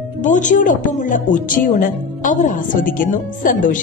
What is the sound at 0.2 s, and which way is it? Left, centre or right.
Speech, centre.